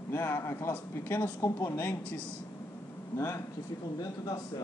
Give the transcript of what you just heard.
Né, aquelas pequenas componentes, né, que ficam dentro da célula.